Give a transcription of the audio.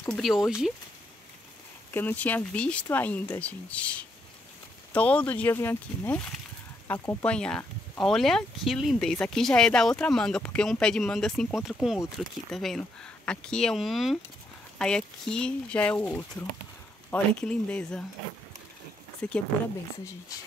Descobri hoje, que eu não tinha visto ainda, gente. Todo dia eu venho aqui, né? Acompanhar. Olha que lindez. Aqui já é da outra manga, porque um pé de manga se encontra com o outro aqui, tá vendo? Aqui é um, aí aqui já é o outro. Olha que lindeza. Isso aqui é pura benção, gente.